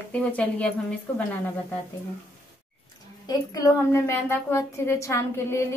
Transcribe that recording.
हो। चलिए अब हम इसको बनाना बताते हैं। 1 किलो हमने मैदा को अच्छे से छान के ले।